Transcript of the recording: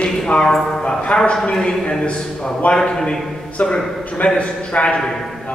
Our parish community and this wider community suffered a tremendous tragedy.